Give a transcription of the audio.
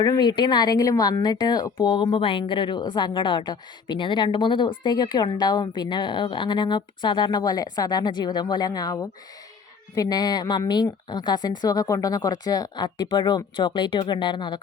എപ്പോഴും വീട്ടിൽ നിന്ന് ആരെങ്കിലും വന്നിട്ട് പോകുമ്പോൾ ഭയങ്കര ഒരു സങ്കടമാണ് കേട്ടോ. പിന്നെ അത് 2-3 ദിവസത്തേക്കൊക്കെ ഉണ്ടാവും. പിന്നെ അങ്ങനെ അങ്ങ് സാധാരണ പോലെ, സാധാരണ ജീവിതം പോലെ അങ്ങ് ആവും. പിന്നെ മമ്മിയും കസിൻസും ഒക്കെ കൊണ്ടുവന്ന കുറച്ച് അത്തിപ്പഴവും ചോക്ലേറ്റും ഒക്കെ ഉണ്ടായിരുന്നു. അതൊക്കെ.